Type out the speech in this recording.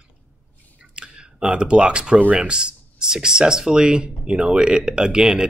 The blocks programmed successfully. You know, again,